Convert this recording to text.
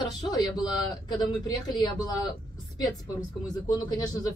Хорошо, я была, когда мы приехали, я была спец по русскому языку. Ну, конечно же,